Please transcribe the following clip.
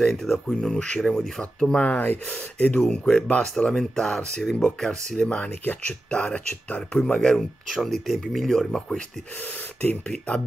Da cui non usciremo di fatto mai, e dunque basta lamentarsi, rimboccarsi le maniche, accettare, accettare. Poi magari ci sono dei tempi migliori, ma questi tempi